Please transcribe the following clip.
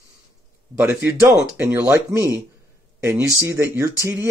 But if you don't, and you're like me, and you see that your TDA